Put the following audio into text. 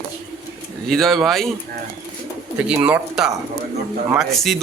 হৃদয় ভাই, এটা কি নটটা? মাক্সি।